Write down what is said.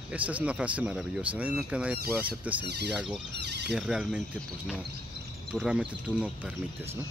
Esa es una frase maravillosa, ¿no? Nunca nadie puede hacerte sentir algo que realmente, pues no, pues realmente tú no permites, ¿no?